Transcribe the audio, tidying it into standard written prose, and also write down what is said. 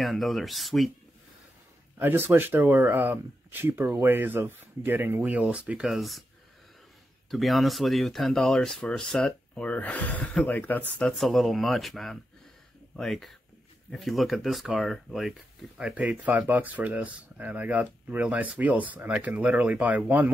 Again, those are sweet. I just wish there were cheaper ways of getting wheels, because to be honest with you, $10 for a set, or like that's a little much, man. Like, if you look at this car, like I paid $5 for this and I got real nice wheels, and I can literally buy one.